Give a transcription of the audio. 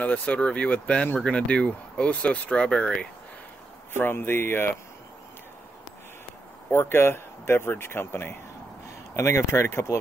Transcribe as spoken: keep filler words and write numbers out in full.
Another soda review with Ben. We're going to do Oso Strawberry from the uh, Orca Beverage Company. I think I've tried a couple of